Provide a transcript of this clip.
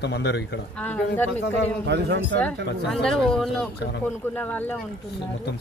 మొత్తం అందరూ ఇక్కడ అందరం ఇక్కడే ఉంటున్నాం సార్. అందరూ ఓన్ కొనుక్కున్న వాళ్ళే ఉంటున్నారు. మొత్తం.